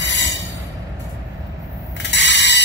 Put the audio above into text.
(no speech)